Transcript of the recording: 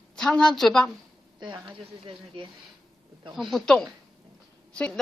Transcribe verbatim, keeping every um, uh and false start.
常常嘴巴对啊，他就是在那边不动，不动，所以。